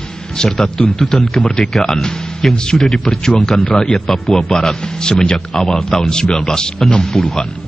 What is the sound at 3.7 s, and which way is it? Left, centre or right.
Speech, centre.